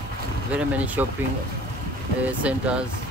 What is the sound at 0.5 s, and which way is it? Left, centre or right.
Speech, centre.